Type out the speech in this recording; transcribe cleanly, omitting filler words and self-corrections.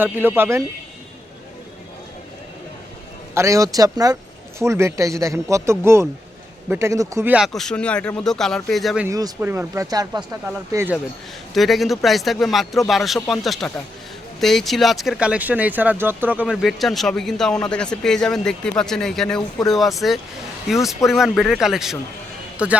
Pillow পাবেন। আর এই হচ্ছে আপনার ফুল বেডটা, এই যে দেখেন কত গোল বেডটা, কিন্তু খুবই আকর্ষণীয়। আর এটার মধ্যেও কালার পেয়ে যাবেন হিউজ পরিমাণ, প্রায় 4-5টা কালার পেয়ে যাবেন। তো এটা কিন্তু প্রাইস থাকবে মাত্র 1250 টাকা। তো এই ছিল আজকের কালেকশন। এছাড়া যত রকমের বেড চান সবই কিন্তু ওনাদের কাছে পেয়ে যাবেন। দেখতেই পাচ্ছেন এইখানে উপরেও আছে হিউজ পরিমাণ বেডের কালেকশন। তো যা।